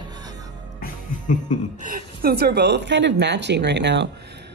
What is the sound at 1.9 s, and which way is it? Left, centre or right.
Speech, right.